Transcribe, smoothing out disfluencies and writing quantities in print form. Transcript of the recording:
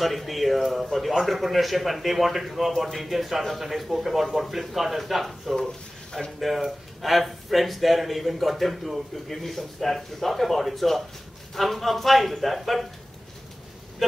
For the entrepreneurship, and they wanted to know about the Indian startups, and I spoke about what Flipkart has done. So, and I have friends there, and I even got them to give me some stats to talk about it. So I'm fine with that. But the